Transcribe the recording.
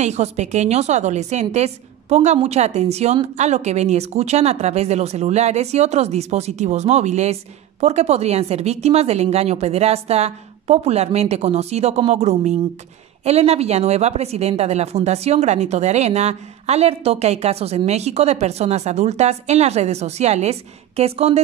Hijos pequeños o adolescentes, ponga mucha atención a lo que ven y escuchan a través de los celulares y otros dispositivos móviles, porque podrían ser víctimas del engaño pederasta, popularmente conocido como grooming. Elena Villanueva, presidenta de la Fundación Granito de Arena, alertó que hay casos en México de personas adultas en las redes sociales que esconden